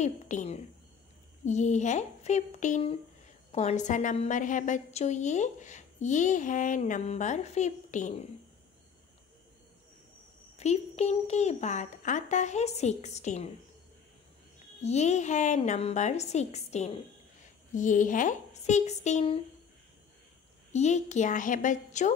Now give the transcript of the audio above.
15। ये है 15। कौन सा नंबर है बच्चों ये? ये है नंबर 15। 15 के बाद आता है 16। ये है नंबर 16। ये है 16। ये क्या है बच्चों?